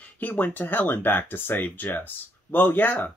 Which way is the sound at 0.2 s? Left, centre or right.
Left.